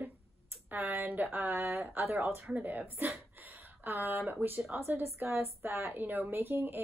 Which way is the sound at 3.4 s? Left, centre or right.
Right.